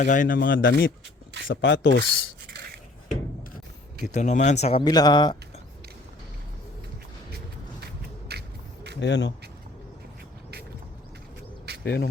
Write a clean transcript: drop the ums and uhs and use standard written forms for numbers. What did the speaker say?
Lagay ng mga damit, sapatos. Dito naman sa kabila. Ayan oh. Ayan oh.